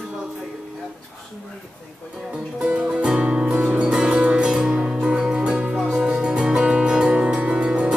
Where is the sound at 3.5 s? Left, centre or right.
Right.